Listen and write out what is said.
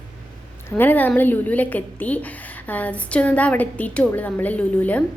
അങ്ങനെ നമ്മൾ ലുലുവിലൊക്കെ എത്തി. ജസ്റ്റ് ഒന്ന് അവിടെ എത്തിയിട്ടുള്ളൂ നമ്മൾ ലുലുവിൽ.